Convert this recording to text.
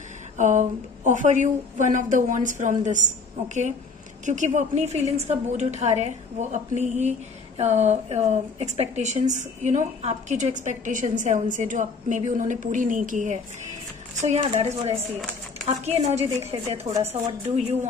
Offer you one of the wands from this, okay? क्योंकि वो अपनी फीलिंग्स का बोझ उठा रहे हैं, वो अपनी ही एक्सपेक्टेशंस, आपकी जो एक्सपेक्टेशंस है उनसे, जो मे बी उन्होंने पूरी नहीं की है। So yeah, that is what I see. आपकी एनर्जी देख लेते हैं थोड़ा सा। What do you